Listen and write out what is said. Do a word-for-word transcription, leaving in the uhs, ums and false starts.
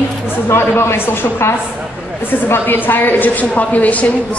This is not about my social class. This is about the entire Egyptian population who